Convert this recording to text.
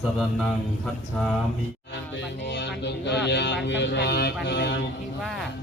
สรณังคัจฉามิ วันนี้มันถือว่าเป็นวันสำคัญอีกวันหนึ่งที่ว่า